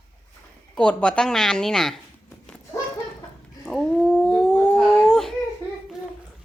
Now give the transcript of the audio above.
กดบ่ตั้งนานนี่นะ โอ้ย